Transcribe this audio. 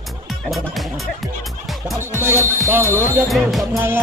ไม่ครับต้องลุ้นครับลูกสำคัญ